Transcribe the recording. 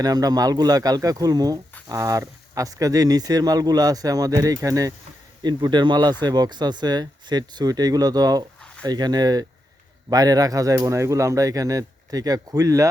আমরা মালগুলা কালকা খুলমু। আর আজকে যে নিচের মালগুলা আছে আমাদের এইখানে ইনপুটের মাল আছে, বক্স আছে, সেট সুইট, এইগুলো তো এইখানে বাইরে রাখা যাইব না। এগুলো আমরা এখানে থেকে খুললা।